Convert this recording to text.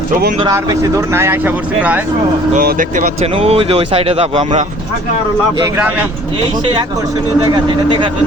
তো বন্ধুরা আর বেশি দূর নাই, আইসা পড়ছি প্রায়। তো দেখতে পাচ্ছেন ওই যে ওই সাইডে যাবো আমরা। এই গ্রামে এই সেই আকর্ষণীয় জায়গা যেটা দেখার জন্য।